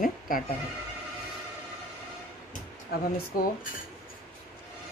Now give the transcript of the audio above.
काटा है। अब हम इसको।